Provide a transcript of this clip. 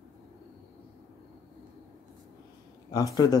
After the